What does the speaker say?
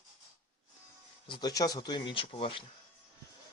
За той час готуємо іншу поверхню.